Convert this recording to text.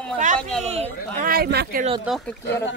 Papi. Ay, más que los dos que quiero.